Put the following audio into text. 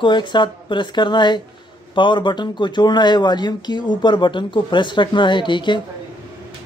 को एक साथ प्रेस करना है, पावर बटन को छोड़ना है, वॉल्यूम की ऊपर बटन को प्रेस रखना है, ठीक है।